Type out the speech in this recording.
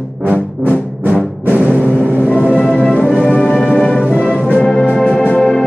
(no speech)